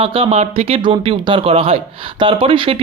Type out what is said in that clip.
ফাঁকা মাঠ থেকে ড্রোনটি উদ্ধার করা হয়। তারপরে সেটি